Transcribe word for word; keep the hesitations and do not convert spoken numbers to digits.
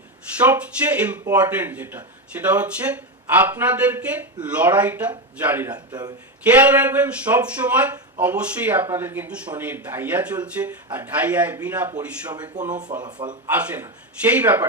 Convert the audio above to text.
সবচেয়ে ইম্পর্টেন্ট যেটা, সেটা হচ্ছে আপনাদেরকে লড়াইটা জারি রাখতে হবে। খেয়াল রাখবেন সব সময় অবশ্যই আপনাদের কিন্তু শনির ঢাইয়া চলছে, আর ঢাইয়ায় বিনা পরিশ্রমে কোনো ফলাফল আসে না, সেই ব্যাপার।